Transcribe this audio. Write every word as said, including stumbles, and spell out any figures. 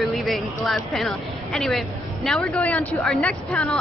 Leaving the last panel. Anyway, now we're going on to our next panel.